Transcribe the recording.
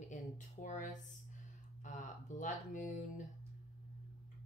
In Taurus, blood moon.